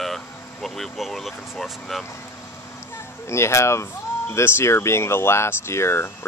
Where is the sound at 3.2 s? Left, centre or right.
Left.